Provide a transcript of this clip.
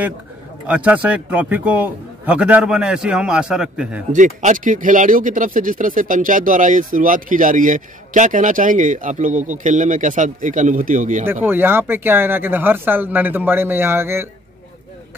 एक अच्छा सा एक ट्रॉफी को हकदार बने, ऐसी हम आशा रखते हैं। जी, आज खिलाड़ियों की तरफ से जिस तरह से पंचायत द्वारा ये शुरुआत की जा रही है, क्या कहना चाहेंगे आप लोगों को, खेलने में कैसा एक अनुभूति होगी? देखो, यहाँ पे क्या है ना कि हर साल नानी तुमबाड़ी में यहाँ के।